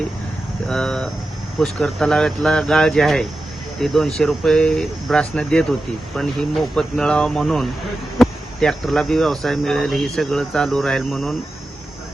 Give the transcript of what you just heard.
पुष्कर तलावातला गाळ जे आहे ते 200 रुपये ब्रासनं देत होती, पण ही मोफत मिळावं म्हणून ट्रॅक्टरला बी व्यवसाय मिळेल, ही सगळं चालू राहील म्हणून.